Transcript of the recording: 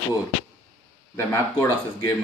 4. The map code of this game.